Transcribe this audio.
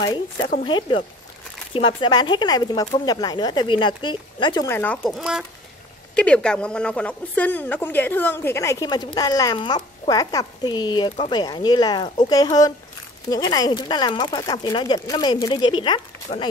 Ấy sẽ không hết được. Chị Mập sẽ bán hết cái này và chị Mập không nhập lại nữa, tại vì là cái nói chung là nó cũng cái biểu cảm của nó cũng xinh, nó cũng dễ thương. Thì cái này khi mà chúng ta làm móc khóa cặp thì có vẻ như là ok hơn. Những cái này thì chúng ta làm móc khóa cặp thì nó mềm thì nó dễ bị rách. Còn này.